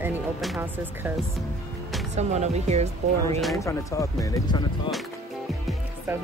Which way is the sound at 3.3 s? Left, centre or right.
Centre.